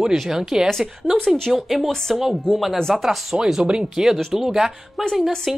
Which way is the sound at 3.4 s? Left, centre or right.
Centre.